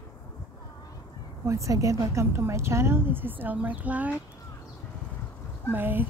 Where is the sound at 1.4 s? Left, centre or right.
Right; by 4.1 s centre.